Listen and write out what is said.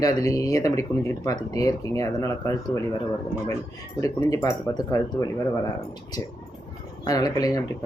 அதுலேயே தான் இப்படி குனிஞ்சிக்கிட்டு பார்த்துக்கிட்டே இருக்கீங்க. அதனால் கழுத்து வலி வேறு வருது. மொபைல் இப்படி குனிஞ்சு பார்த்து பார்த்து கழுத்து வலி வேறு வர ஆரம்பிச்சிச்சு. அதனால் பிள்ளைங்க அப்படி.